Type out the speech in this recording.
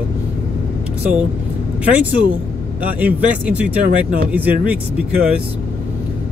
So trying to invest into Ethereum right now is a risk because